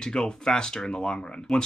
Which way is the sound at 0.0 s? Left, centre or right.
Left.